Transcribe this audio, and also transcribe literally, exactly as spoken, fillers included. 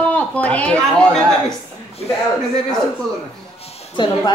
Por eso. A mí me debes, me debes cinco dólares. Se lo.